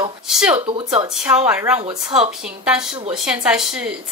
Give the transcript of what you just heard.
是有读者敲碗让我测评，但是我现在是。